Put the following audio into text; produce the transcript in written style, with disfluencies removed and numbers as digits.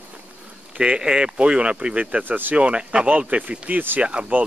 Che è poi una privatizzazione a volte fittizia, a volte